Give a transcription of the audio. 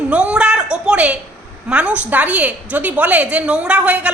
নোংরার ওপরে মানুষ দাঁড়িয়ে যদি বলে যে নোংরা হয়ে গেল।